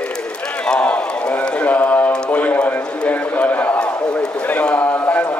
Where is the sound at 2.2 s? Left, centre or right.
Left.